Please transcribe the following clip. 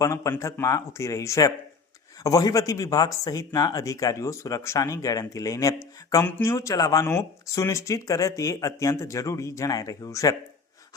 પણ પંથકમાં ઉઠી રહી છે. વહીવટી વિભાગ સહિતના અધિકારીઓ સુરક્ષાની ગેરંટી લઈને કંપનીઓ ચલાવવાનું સુનિશ્ચિત કરે તે અત્યંત જરૂરી જણાઈ રહ્યું છે.